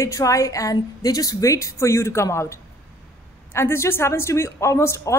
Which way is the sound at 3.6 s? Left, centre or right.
Left.